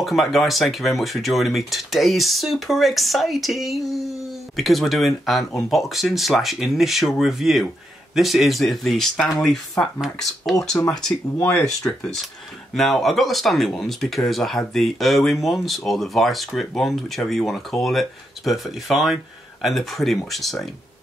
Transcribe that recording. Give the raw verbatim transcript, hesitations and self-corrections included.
Welcome back, guys, thank you very much for joining me. Today is super exciting because we're doing an unboxing slash initial review. This is the, the Stanley FatMax automatic wire strippers. Now, I got the Stanley ones because I had the Irwin ones or the Vice Grip ones, whichever you want to call it. It's perfectly fine, and they're pretty much the same.